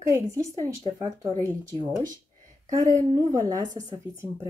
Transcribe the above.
Că există niște factori religioși care nu vă lasă să fiți împreună.